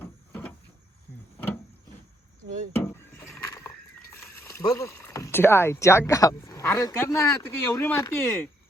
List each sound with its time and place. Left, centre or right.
0.0 s cupboard open or close: centre
2.7 s a sound: centre
4.4 s speech: centre